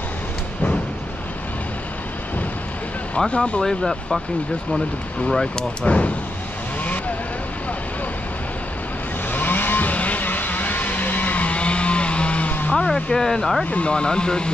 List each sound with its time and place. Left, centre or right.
3.3 s speech: left
3.6 s speech: centre
5.6 s speech: left
9.3 s vehicle: left
12.7 s speech: centre
13.7 s speech: left
13.9 s speech: left